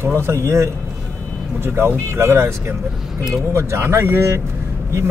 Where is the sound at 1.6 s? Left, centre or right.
Right.